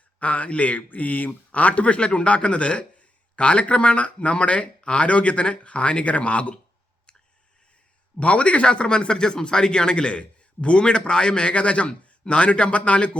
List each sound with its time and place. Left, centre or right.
0.2 s speech: left
8.1 s a man's voice: left